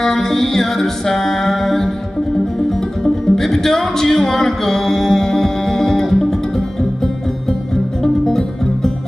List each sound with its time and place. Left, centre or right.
0.0 s music: centre
3.0 s music: centre
8.0 s music: centre